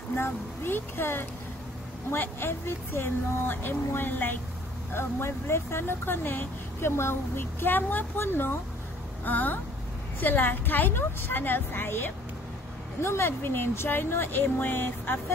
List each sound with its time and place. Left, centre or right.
0.1 s speech: left